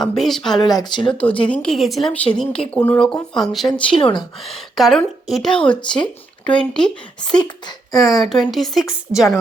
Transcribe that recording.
বেশ ভালো লাগছিল। তো যেদিনকে গেছিলাম সেদিনকে কোনো রকম ফাংশন ছিল না, কারণ এটা হচ্ছে 26 জানুয়ারি।